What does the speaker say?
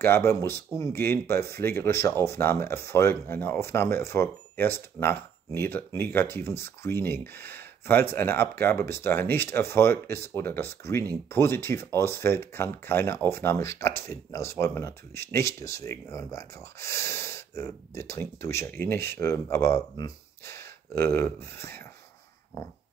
Muss umgehend bei pflegerischer Aufnahme erfolgen. Eine Aufnahme erfolgt erst nach negativem Screening. Falls eine Abgabe bis dahin nicht erfolgt ist oder das Screening positiv ausfällt, kann keine Aufnahme stattfinden. Das wollen wir natürlich nicht, deswegen hören wir einfach. Wir trinken tue ich ja eh nicht, aber ja.